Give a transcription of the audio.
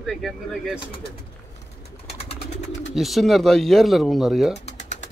De kendine gelsin de. Yesinler dayı, yerler bunları ya.